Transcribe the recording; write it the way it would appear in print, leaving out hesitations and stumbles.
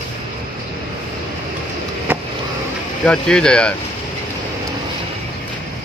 क्या चीज़ है यार।